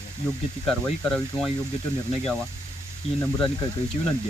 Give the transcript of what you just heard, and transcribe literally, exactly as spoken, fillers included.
योग्य ती कारवाई करावी किंवा योग्य तो निर्णय घ्यावा, ही नम्र आणि कळकळीची विनंती आहे.